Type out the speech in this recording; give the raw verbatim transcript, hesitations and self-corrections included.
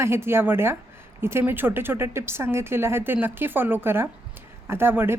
नाहीत या वड्या. इथे मी छोटे छोटे टिप्स सांगितलेले आहेत, ते नक्की फॉलो करा. आता वडे.